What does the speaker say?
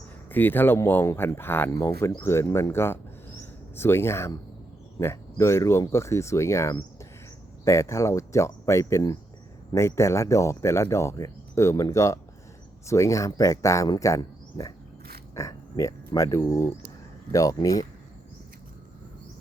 คือถ้าเรามองผ่านๆมองเผินๆมันก็ สวยงาม นะโดยรวมก็คือสวยงาม แต่ถ้าเราเจาะไปเป็น ในแต่ละดอกแต่ละดอกเนี่ยมันก็ สวยงามแปลกตาเหมือนกันนะ อ่ะเนี่ยมาดู ดอกนี้